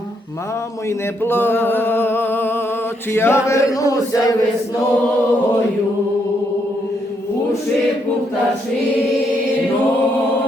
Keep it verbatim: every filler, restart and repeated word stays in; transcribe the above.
Мамо, й не плач, я вернуся весною у шибку пташину.